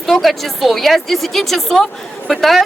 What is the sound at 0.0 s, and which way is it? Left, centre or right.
A woman's voice, centre.